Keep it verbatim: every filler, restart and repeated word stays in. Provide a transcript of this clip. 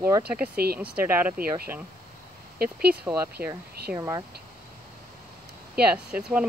Laura took a seat and stared out at the ocean. "It's peaceful up here," she remarked. "Yes, it's one of